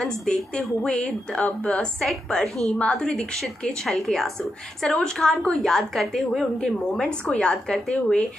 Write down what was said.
देखते हुए अब सेट पर ही माधुरी दीक्षित के छलके आंसू। सरोज खान को याद करते हुए, उनके मोमेंट्स को याद करते हुए।